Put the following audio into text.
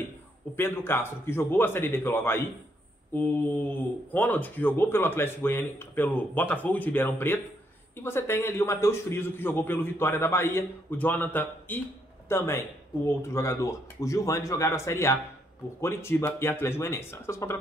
O Pedro Castro, que jogou a Série B pelo Avaí, o Ronald, que jogou pelo Atlético Goianiense, pelo Botafogo de Ribeirão Preto, e você tem ali o Matheus Frizzo, que jogou pelo Vitória da Bahia, o Jonathan e também o outro jogador, o Giovani, jogaram a Série A por Coritiba e Atlético Goianiense. Essas contratações.